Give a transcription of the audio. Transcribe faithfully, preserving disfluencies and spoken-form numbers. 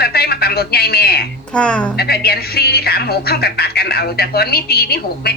อร์ไซค์มาตามรถใหญ่แม่ ค่ะ แต่ทะเบียนสี่สามหกเข้ากันตัดกันเอาแต่พอมีสี่มีหกแม่